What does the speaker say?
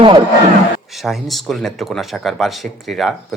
Shaheen school Netrokona শাখার বার্ষিক ক্রীড়া।